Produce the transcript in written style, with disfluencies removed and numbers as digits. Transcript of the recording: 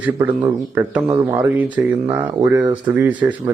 ദേഷ്യപ്പെടുന്നതും പെട്ടെന്നത് മാറുകയും ചെയ്യുന്ന ഒരു സ്ഥിതിവിശേഷം.